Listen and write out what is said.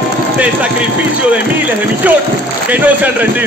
De sacrificio de miles de millones que no se han rendido.